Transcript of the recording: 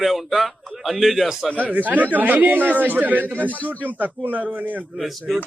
ఉంటా, అన్ని చేస్తాను. రెస్క్యూ టీం తక్కువ ఉన్నారు అని అంటున్నారు. రెస్క్యూ.